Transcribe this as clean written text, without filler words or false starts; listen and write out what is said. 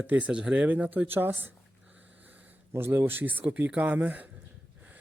Тисяч гривень на той час. Можливо, 6 з копійками.